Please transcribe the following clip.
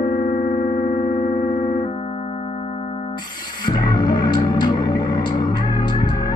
(no speech)